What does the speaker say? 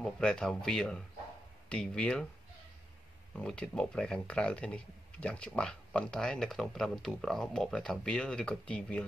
បកប្រែថាវាលទីវាលមួយទៀតបកប្រែខាងក្រៅទេនេះយ៉ាងច្បាស់ប៉ុន្តែនៅក្នុងព្រះបន្ទូលព្រះអង្គបកប្រែថាវាលឬក៏ទីវាល។